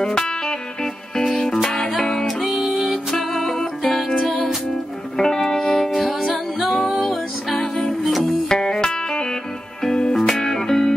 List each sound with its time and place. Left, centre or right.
1.1 s music: centre
2.4 s music: centre
5.1 s music: centre
5.9 s music: centre
8.5 s music: centre